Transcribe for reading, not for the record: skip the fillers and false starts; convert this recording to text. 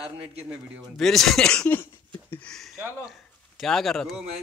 4 minute की इसमें video बन। फिर से चलो क्या कर रहा था?